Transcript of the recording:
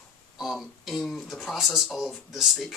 In the process of the state